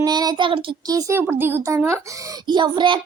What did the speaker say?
నేనైతే అక్కడికి ఎక్కేసి ఇప్పుడు దిగుతాను. ఎవరే.